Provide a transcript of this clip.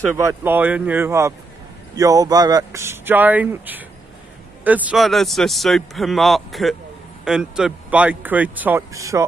The Red Lion, you have Euro Exchange, as well as the supermarket and the bakery type shop.